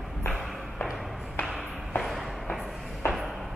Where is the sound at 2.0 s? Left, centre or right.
Centre.